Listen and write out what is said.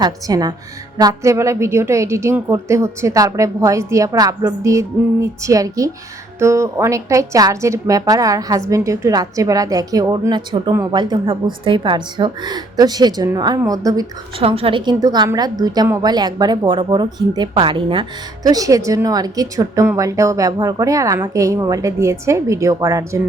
থাকছে না। রাত্রেবেলা ভিডিওটা এডিটিং করতে হচ্ছে, তারপরে ভয়েস দিয়ে আবার আপলোড দিয়ে নিচ্ছি আর কি। তো অনেকটাই চার্জের ব্যাপার। আর হাজব্যান্ডও একটু রাত্রেবেলা দেখে, ওর না ছোটো মোবাইল, তোমরা বুঝতেই পারছো, তো সেজন্য। আর মধ্যবিত্ত সংসারে কিন্তু আমরা দুইটা মোবাইল একবারে বড় বড় কিনতে পারি না, তো সেজন্য আর কি ছোট্ট মোবাইলটাও ব্যবহার করে, আর আমাকে এই মোবাইলটা দিয়েছে ভিডিও করার জন্য।